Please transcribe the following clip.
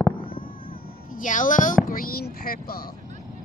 Yellow, green, purple.